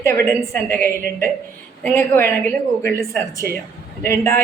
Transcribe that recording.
Evidence എന്റെ കയ്യിലുണ്ട്. നിങ്ങൾക്ക് വേണമെങ്കിൽ ഗൂഗിളിൽ സെർച്ച് ചെയ്യാം.